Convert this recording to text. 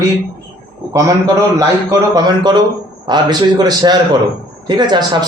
Comment করো, like করো, comment করো, আর বেশি বেশি করে শেয়ার করো, ঠিক আছে? আর।